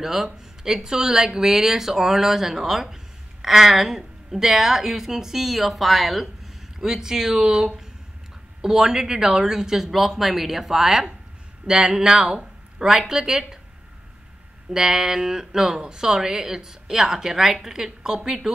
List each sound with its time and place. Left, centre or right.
0.0 s a woman's voice: centre
12.4 s a sound: right
13.0 s a woman's voice: centre
14.7 s a woman's voice: centre